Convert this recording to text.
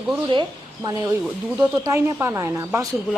গরুরে মানে ওই দুধ অত টাইনে পানায় না, বাছুরগুলো।